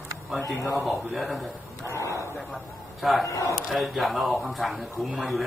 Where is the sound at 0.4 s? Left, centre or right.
Left.